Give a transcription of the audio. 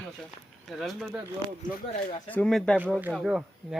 રણબલભાઈ blogger આવ્યા છે. સુમિતભાઈ blogger જો.